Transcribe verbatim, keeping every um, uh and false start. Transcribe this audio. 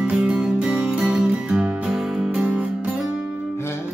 (no speech)